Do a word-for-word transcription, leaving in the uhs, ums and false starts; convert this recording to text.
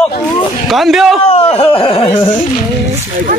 Cambio.